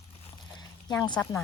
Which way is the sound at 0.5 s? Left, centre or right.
Left.